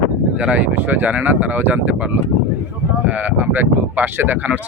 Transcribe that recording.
যারা এই বিষয়ে জানে না তারাও জানতে পারলো। আমরা একটু পাশে দেখানোর।